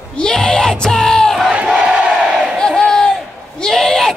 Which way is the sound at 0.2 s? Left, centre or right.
Centre.